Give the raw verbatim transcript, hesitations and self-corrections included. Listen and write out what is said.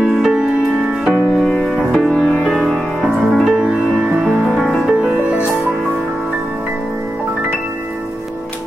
(no speech)